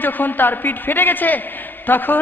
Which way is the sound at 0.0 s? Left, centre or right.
Left.